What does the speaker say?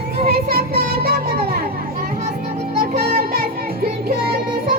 Bu hesapta aldanmadılar. Her hasta mutlaka ölmez. Türk'ü öldürse.